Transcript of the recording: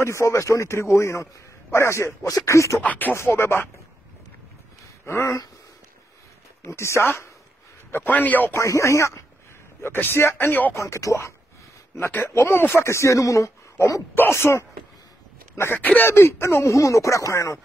24 verse 23 going no, wɔde aseɛ wɔsɛ Kristo atorofoɔ bɛba. Nti saa ɛkwan no yɛ ɔkwan hiahia, yɛ kɛseɛ ɛne yɛ ɔkwan ketewa. Na wɔn a wɔfa kɛseɛ no mu no, wɔn dɔɔso, na kakraa bi ɛna wɔn hunu nokorɛ kwan no.